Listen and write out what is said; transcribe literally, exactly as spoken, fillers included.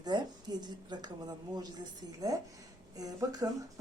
yedi rakamının mucizesiyle. E, bakın.